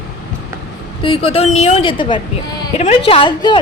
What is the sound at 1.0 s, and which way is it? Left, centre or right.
A woman's voice, centre.